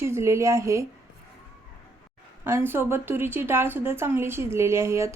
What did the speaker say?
शिजलेली आहे आणि सोबत तुरीची डाळसुद्धा चांगली शिजलेली आहे. आता.